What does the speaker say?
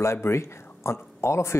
Library on all of your